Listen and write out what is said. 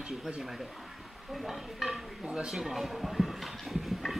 9块钱买的，不知道效果好不好。